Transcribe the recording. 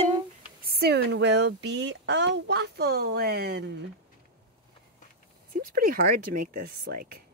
Soon will be a wafflin'. Seems pretty hard to make this like